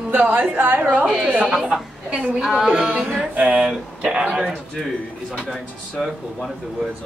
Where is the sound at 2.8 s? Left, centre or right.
Right.